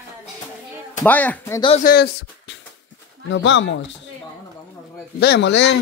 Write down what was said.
Vaya, entonces nos vamos. Démosle.